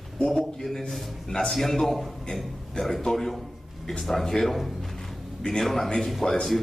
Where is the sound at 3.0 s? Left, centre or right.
Centre.